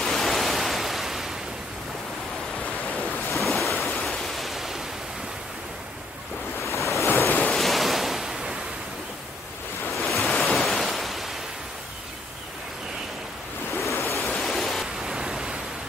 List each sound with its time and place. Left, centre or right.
0.0 s pink noise: centre
3.3 s ocean: centre
6.6 s waves: left
7.1 s waves: left
7.4 s waves: centre
10.0 s waves: centre
13.9 s waves: left
14.2 s pink noise: centre